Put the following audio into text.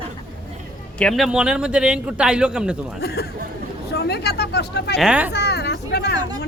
কেমনে মনের মধ্যে রেইনকোটটা আইলো কেমনে তোমার? শ্রমিক এত কষ্ট পাইছে। হ্যাঁ? স্যার, আসবে না।